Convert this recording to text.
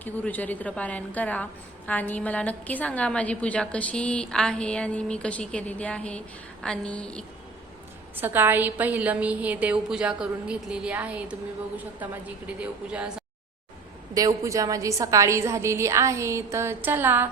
की गुरुचरित्र पारायण करा आणि मला नक्की सांगा माझी पूजा कशी आहे आणि मी कशी केलेली आहे. आणि सकाळी पहिलं मी हे देवपूजा करून घेतलेली आहे. तुम्ही बघू शकता माझी इकडे देवपूजा माझी सकाळी झालेली आहे. तर चला.